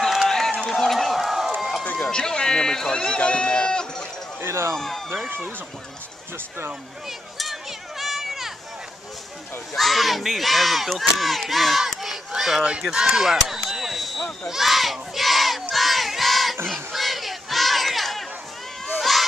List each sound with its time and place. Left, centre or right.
0.3 s run: centre
2.0 s run: centre
4.4 s speech: right
4.7 s speech: centre
7.1 s a sound: centre
9.8 s speech: centre
13.7 s a sound: centre
14.5 s speech: centre
15.7 s battle cry: centre
16.6 s crowd: centre
18.9 s a sound: centre